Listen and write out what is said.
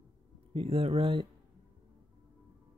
Is that right?